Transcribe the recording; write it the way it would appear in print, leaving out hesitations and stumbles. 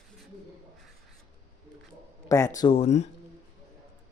80